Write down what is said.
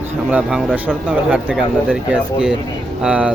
আমরা ভাঙ্গুড়া শরৎনগর হাট থেকে আপনাদেরকে আজকে।